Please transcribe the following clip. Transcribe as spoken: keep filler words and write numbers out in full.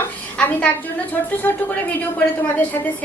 আমি তার জন্য ছোট্ট ছোট্ট করে ভিডিও করে তোমাদের সাথে।